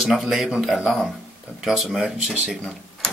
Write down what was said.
It's not labeled alarm, but just emergency signal.